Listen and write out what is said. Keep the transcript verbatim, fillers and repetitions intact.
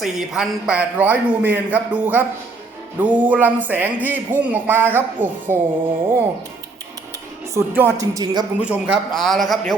สี่พันแปดร้อย ลูเมนครับดูครับ ดูลำแสงที่พุ่งออกมาครับ โอ้โห สุดยอดจริง ๆ ครับคุณผู้ชมครับเอาละครับเดี๋ยว